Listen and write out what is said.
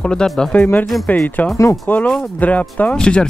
Acolo, dar da. Păi mergem pe aici. Nu, acolo, dreapta. Știi ce ar